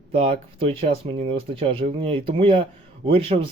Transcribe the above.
Так, в той час мені не вистачало живлення, і тому я вирішив.